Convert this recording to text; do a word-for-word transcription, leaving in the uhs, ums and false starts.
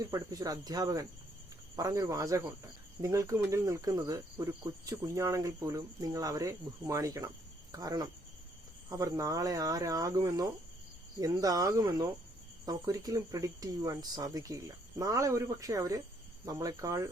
പഠിപ്പിച്ചൊരു അധ്യാപകൻ പറഞ്ഞൊരു വാചകമുണ്ട്: നിങ്ങൾക്ക് മുന്നിൽ നിൽക്കുന്നത് ഒരു കൊച്ചു കുഞ്ഞാണെങ്കിൽ പോലും നിങ്ങൾ അവരെ ബഹുമാനിക്കണം. കാരണം അവർ നാളെ ആരാകുമെന്നോ എന്താകുമെന്നോ നമുക്കൊരിക്കലും പ്രിഡിക്റ്റ് ചെയ്യുവാൻ സാധിക്കുകയില്ല. നാളെ ഒരുപക്ഷെ അവർ നമ്മളെക്കാൾ.